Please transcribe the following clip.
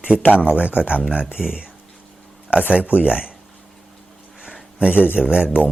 ที่ตั้งเอาไว้ก็ทำหน้าที่ อาศัยผู้ใหญ่ ไม่ใช่จะแวดวง